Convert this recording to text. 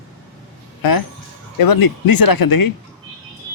হ্যাঁ, এবার নিচে রাখেন দেখি।